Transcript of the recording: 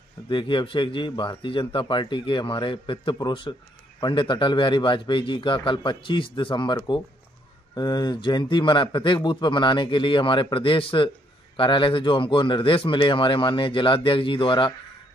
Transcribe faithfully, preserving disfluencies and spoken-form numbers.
देखिए अभिषेक जी, भारतीय जनता पार्टी के हमारे पितृ पुरुष पंडित अटल बिहारी वाजपेयी जी का कल पच्चीस दिसंबर को जयंती मना प्रत्येक बूथ पर मनाने के लिए हमारे प्रदेश कार्यालय से जो हमको निर्देश मिले हमारे माननीय जिलाध्यक्ष जी द्वारा।